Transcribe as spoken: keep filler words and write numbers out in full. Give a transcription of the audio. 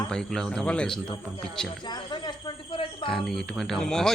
పైకి లాగుదాం ఉద్దేశంతో పంపించాడు. కానీ ఎటువంటి అవకాశం.